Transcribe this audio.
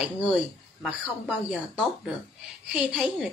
Người mà không bao giờ tốt được. Khi thấy người.